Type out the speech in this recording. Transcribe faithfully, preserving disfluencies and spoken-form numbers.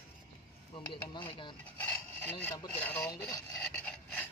បើបៀកតាមហ្នឹងមិនកើតនឹងតាមពិតគេដាក់រងទៀតណា។